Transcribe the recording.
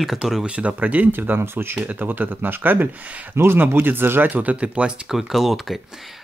Который вы сюда проденете, в данном случае это вот этот наш кабель, нужно будет зажать вот этой пластиковой колодкой.